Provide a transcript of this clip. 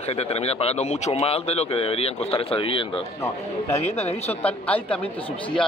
La gente termina pagando mucho más de lo que deberían costar estas viviendas. No, las viviendas en el Berisso están altamente subsidiadas.